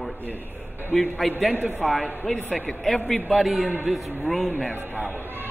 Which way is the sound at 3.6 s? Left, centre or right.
Right.